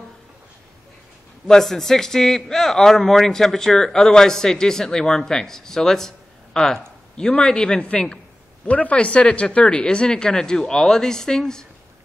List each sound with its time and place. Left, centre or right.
1.5 s a man's voice: centre